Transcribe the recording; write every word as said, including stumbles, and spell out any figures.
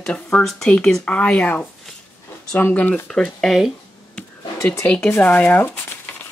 To first take his eye out. So I'm gonna press A to take his eye out.